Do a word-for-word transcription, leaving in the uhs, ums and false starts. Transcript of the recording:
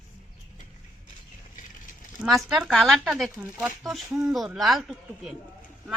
মাছটার কালারটা দেখুন কত সুন্দর, লাল টুকটুকে।